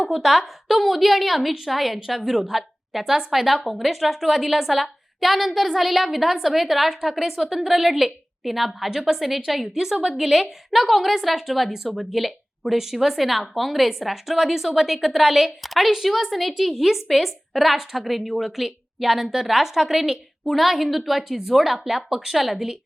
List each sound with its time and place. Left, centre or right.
0.0 s a woman's voice: centre
3.0 s a woman's voice: centre
3.3 s a woman's voice: centre